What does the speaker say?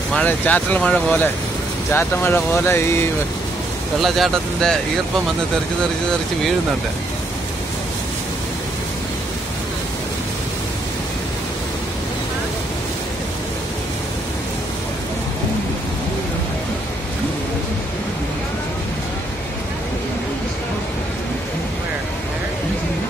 മഴ, ചാറ്റൽ മഴ പോലെ, ചാറ്റമഴ പോലെ ഈ വെള്ളച്ചാട്ടത്തിന്റെ ഈർപ്പം വന്ന് തെറിച്ച് തെറിച്ച് തെറിച്ച് വീഴുന്നുണ്ട്.